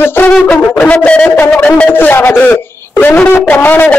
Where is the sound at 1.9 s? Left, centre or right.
Left.